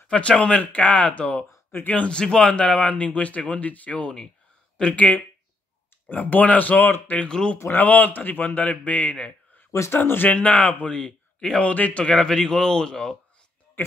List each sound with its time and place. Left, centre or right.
0.1 s a man's voice: left
1.7 s speech: left
2.0 s a man's voice: centre
7.2 s a man's voice: centre
7.7 s a man's voice: left
9.7 s speech: left
10.0 s speech: left
10.3 s a man's voice: left
11.6 s a man's voice: left
12.0 s a man's voice: centre